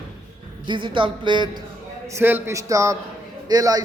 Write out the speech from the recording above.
Digital plate, self start, LI.